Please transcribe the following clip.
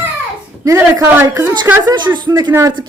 Ne demek hayır? Kızım çıkarsana şu üstündekini artık.